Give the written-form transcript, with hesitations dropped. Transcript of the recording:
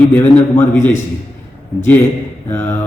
દેવેન્દ્ર કુમાર વિજયસિંહ, જે.